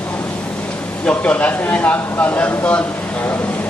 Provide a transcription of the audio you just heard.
หยกจดแล้วใช่ไหมครับ ตอนเริ่มต้น ครับ